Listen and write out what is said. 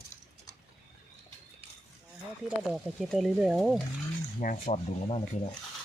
เอาทีละดอกก็เก็บไปเรื่อยๆเอา ยางสอดดุงออกมานะพี่น้อง